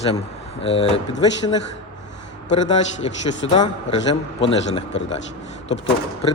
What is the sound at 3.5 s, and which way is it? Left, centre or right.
Speech, centre.